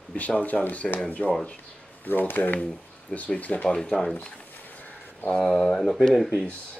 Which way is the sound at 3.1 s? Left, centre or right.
Left.